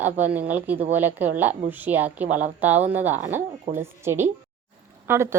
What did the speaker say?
അപ്പോൾ നിങ്ങൾക്ക് ഇതുപോലൊക്കെയുള്ള ബുഷിയാക്കി വളർത്താവുന്നതാണ് കൊളുസ് ചെടി. അടുത്തത്.